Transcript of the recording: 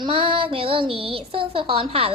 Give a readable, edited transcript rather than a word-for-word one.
มากในเรื่องนี้ ซึ่งสะท้อนผ่าน